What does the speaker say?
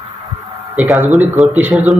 এই কাজগুলি কিসের জন্য?